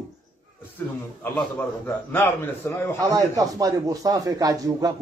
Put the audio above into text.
ارسلهم الله تبارك وتعالى نار من السماء. Ala ye tasuma de bɔ sanfɛ k'a jigin u kan.